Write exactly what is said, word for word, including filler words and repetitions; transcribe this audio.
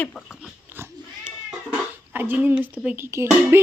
आजीने मस्तपैकी केली.